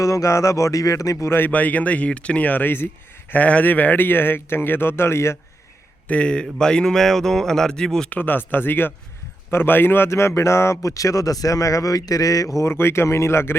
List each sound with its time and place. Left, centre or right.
0.0 s a man's voice: left
1.5 s speech: centre
6.1 s a sound: centre
8.1 s a man's voice: left
12.5 s speech: left